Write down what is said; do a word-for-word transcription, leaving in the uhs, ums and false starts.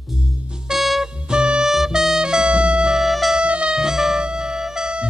(no speech)